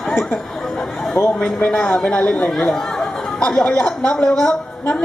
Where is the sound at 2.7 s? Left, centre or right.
Centre.